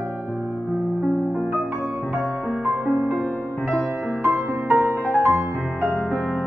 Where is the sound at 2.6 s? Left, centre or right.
Right.